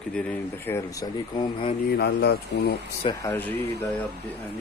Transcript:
كي دايرين؟ بخير، لاباس عليكم، هانيين، على تكونوا بصحة جيدة يا ربي، امين.